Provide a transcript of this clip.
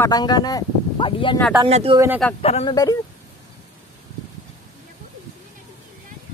පටන් ගන්න පඩියක් නටන්න නැතුව වෙන එකක් කරන්න බැරිද?